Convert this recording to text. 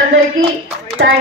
అందరికీ.